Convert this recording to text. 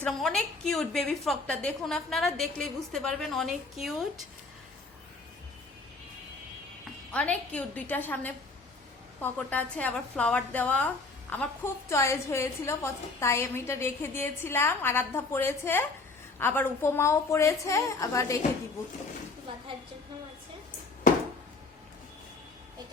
অনেক cute baby ফ্রকটা, দেখুন আপনারা দেখলেই বুঝতে পারবেন, অনেক কিউট, অনেক কিউট। দুইটা সামনে পকেট আছে, আবার ফ্লাওয়ার দেওয়া। আমার খুব চয়েস হয়েছিল, তাই আমি এটা রেখে দিয়েছিলাম। আরাধ্যা পড়েছে, আবার উপমাও পড়েছে, আবার রেখে দিব। বাঁধার জন্য আছে।